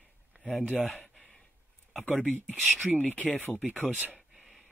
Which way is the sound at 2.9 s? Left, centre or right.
Left.